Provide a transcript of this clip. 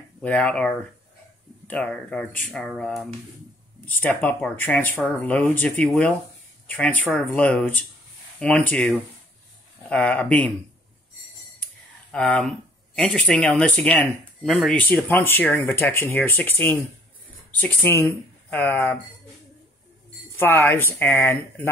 Without our step up, our transfer of loads, if you will, transfer of loads onto a beam. Interesting on this again, remember you see the punch shearing protection here, 16 fives and